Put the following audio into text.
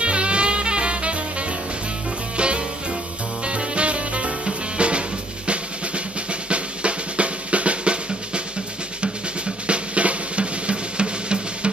(no speech)